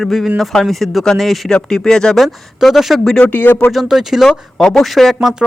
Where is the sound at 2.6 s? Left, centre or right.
Centre.